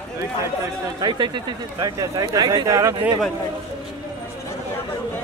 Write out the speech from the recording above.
Side side side side side side, आराम से भाई।